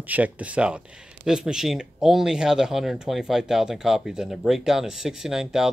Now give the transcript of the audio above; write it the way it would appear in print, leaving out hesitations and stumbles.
Check this out. This machine only has 125,000 copies, and the breakdown is 69,000.